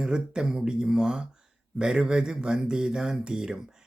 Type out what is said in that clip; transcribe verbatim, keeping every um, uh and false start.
நிறுத்த முடியுமா? வருவது வந்தேதான் தீரும்.